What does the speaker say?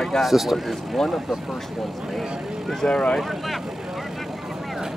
System. Is one of the first ones made. Is that right?